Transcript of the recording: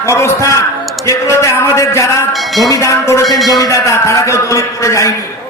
অবস্থান, যেগুলোতে আমাদের যারা জমি দান করেছেন জমিদাতা, তারা কেউ দলিল করে যায়নি।